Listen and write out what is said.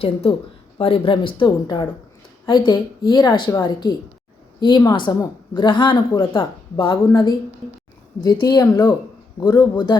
చెందుతూ పరిభ్రమిస్తూ ఉంటాడు. అయితే ఈ రాశి వారికి ఈ మాసము గ్రహానుకూలత బాగున్నది. ద్వితీయంలో గురు బుధ.